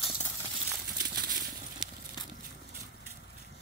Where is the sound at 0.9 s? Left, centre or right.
Right.